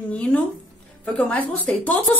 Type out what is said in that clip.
Feminino foi o que eu mais gostei. Todos os